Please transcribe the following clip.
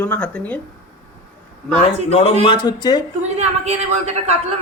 না হাতে নিয়ে নরম নরম মাছ হচ্ছে। তুমি যদি আমাকে এনে বলতে একটা কাতলা।